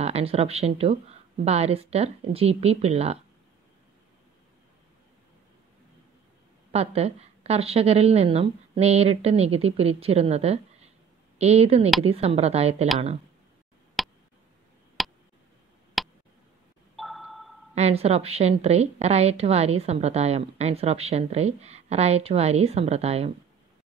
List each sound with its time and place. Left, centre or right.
0.0 s a woman's voice: right
6.7 s a woman's voice: right
14.0 s a sound: centre
16.0 s tick: centre
16.9 s a sound: centre
17.7 s a woman's voice: right